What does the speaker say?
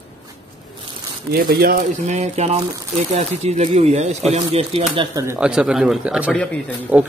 ये भैया इसमें क्या नाम, एक ऐसी चीज लगी हुई है, इसके लिए हम जीएसटी एडजस्ट कर देते हैं। अच्छा, करनी पड़ती है। और बढ़िया पीस है जी। ओके।